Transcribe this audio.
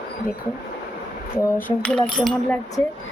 দেখো তো সবগুলা কেমন লাগছে।